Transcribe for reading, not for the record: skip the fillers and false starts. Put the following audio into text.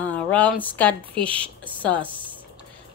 Round scad fish sauce.